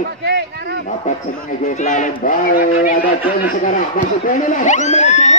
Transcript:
Dapat senang Ege selalu baik. Ada Benny sekarang masih Benny lah kembali.